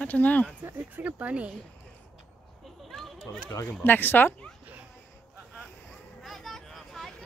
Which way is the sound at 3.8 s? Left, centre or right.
Left.